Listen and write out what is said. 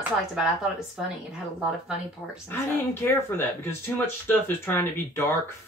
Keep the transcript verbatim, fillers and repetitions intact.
I liked about it. I thought it was funny. It had a lot of funny parts and stuff. I didn't care for that because too much stuff is trying to be dark,